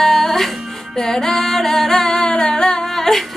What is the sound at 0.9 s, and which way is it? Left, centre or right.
Singing, centre.